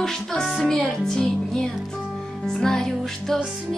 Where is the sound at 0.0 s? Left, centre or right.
Centre.